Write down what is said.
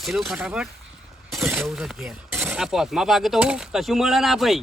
પેલું ફટાફટ તો જવું છે ઘેર. આ પોસમાં ભાગે તો હું કશું મળે ના ભાઈ.